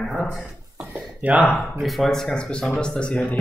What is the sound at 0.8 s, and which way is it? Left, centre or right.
Speech, centre.